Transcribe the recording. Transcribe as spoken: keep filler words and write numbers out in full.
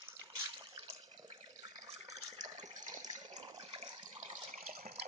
(no speech)